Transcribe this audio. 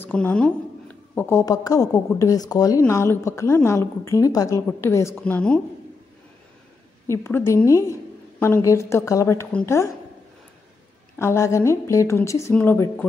వేసుకున్నాను. ఒక్కో పక్క ఒక్కో గుడ్డు వేసుకోవాలి. నాలుగు పక్కల నాలుగు గుడ్లని పగలగొట్టి వేసుకున్నాను. ఇప్పుడు దీన్ని మనం గరిటెతో కలబెట్టుకుంటా అలాగనే ప్లేట్ ఉంచి సిమ్లో పెట్టుకోండి.